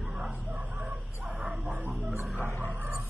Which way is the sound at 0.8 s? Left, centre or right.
Right.